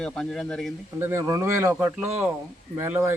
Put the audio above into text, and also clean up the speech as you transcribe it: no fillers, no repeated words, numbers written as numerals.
పనిచేయడం జరిగింది. అంటే నేను 2001లో మేలవాయి.